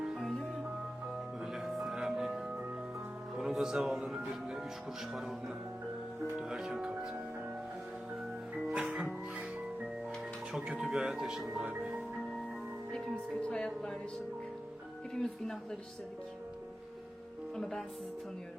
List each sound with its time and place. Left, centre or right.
1.5 s music: centre
6.4 s music: centre
8.5 s music: centre
10.8 s speech: centre
11.7 s music: centre
13.4 s speech: centre
15.1 s speech: centre
17.5 s speech: centre